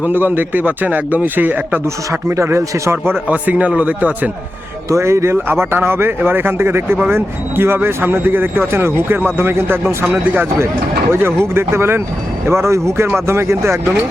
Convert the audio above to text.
বন্ধুগণ দেখতেই পাচ্ছেন একদমই সেই একটা 260 মিটার রেল শেষ হওয়ার পর আবার সিগন্যাল হলো, দেখতে পাচ্ছেন। তো এই রেল আবার টানা হবে। এবার এখান থেকে দেখতে পাবেন কিভাবে সামনের দিকে দেখতে পাচ্ছেন ওই হুকের মাধ্যমে কিন্তু একদম সামনের দিকে আসবে। ওই যে হুক দেখতে পেলেন, এবার ওই হুকের মাধ্যমে কিন্তু একদমই।